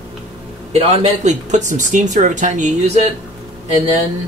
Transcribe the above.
It automatically puts some steam through every time you use it, and then